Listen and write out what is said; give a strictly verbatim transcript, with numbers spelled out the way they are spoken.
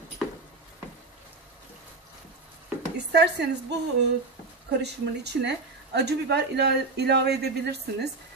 İsterseniz bu karışımın içine acı biber ilave edebilirsiniz.